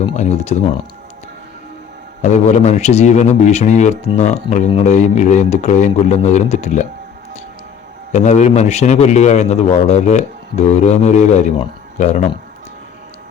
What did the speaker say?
അനുവദിച്ചതുമാണ്. അതേപോലെ മനുഷ്യജീവന് ഭീഷണി ഉയർത്തുന്ന മൃഗങ്ങളെയും ഇഴജന്തുക്കളെയും കൊല്ലുന്നതിനും തെറ്റില്ല. എന്നാൽ ഒരു മനുഷ്യനെ കൊല്ലുക എന്നത് വളരെ ഗൗരവമേറിയ കാര്യമാണ്. കാരണം